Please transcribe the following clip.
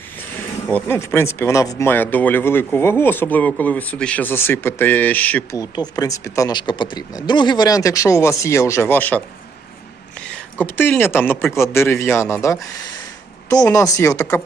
От, ну, в принципі, вона має доволі велику вагу, особливо коли ви сюди ще засипете щепу, то, в принципі, та ножка потрібна. Другий варіант, якщо у вас є вже ваша коптильня, там, наприклад, дерев'яна, да, то у нас є така.